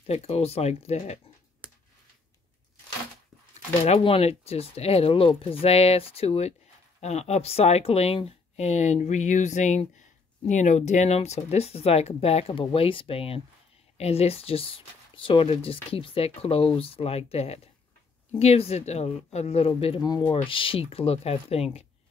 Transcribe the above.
That goes like that. But I wanted just to add a little pizzazz to it, upcycling and reusing, you know, denim. So this is like a back of a waistband. And this just sort of just keeps that closed like that. It gives it a little bit of more chic look, I think.